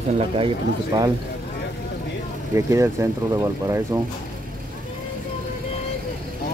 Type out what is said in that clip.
En la calle principal y aquí del centro de Valparaíso.